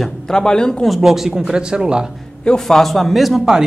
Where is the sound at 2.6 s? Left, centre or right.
Centre.